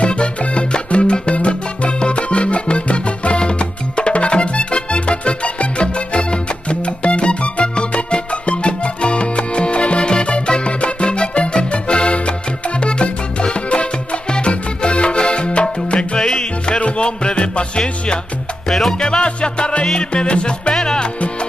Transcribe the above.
Yo que creí ser un hombre de paciencia, pero que va si hasta reír me desespera.